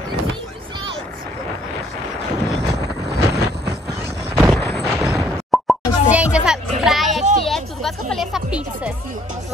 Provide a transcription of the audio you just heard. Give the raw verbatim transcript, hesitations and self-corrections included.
Gente, essa praia aqui é tudo. Quase que eu falei essa pizza.